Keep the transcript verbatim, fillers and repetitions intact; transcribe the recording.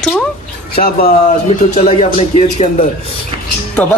शाबाश, मिट्ठू चला गया अपने केज के अंदर। तो बस।